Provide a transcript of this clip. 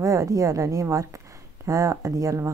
ديالها les marques، ها ديال.